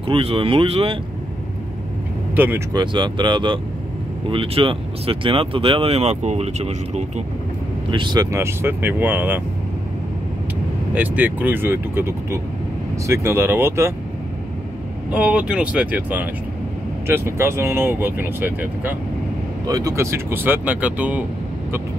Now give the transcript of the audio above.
Круизове, мруизове. Тъмничко е сега, трябва да увелича светлината, да я да видим малко увелича между другото. Дали ще светна, ще светна и волана, да. Е, с тия круизове тук, докато свикна да работя. Много готино свети е това нещо. Честно казано, много готино свети е така. Той тук всичко светна като